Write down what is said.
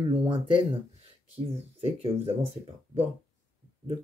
Lointaine qui vous fait que vous avancez pas. Bon, de